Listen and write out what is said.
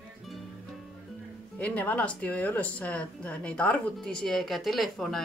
Enne vanasti ei olõs neid arvutisi egä telefone.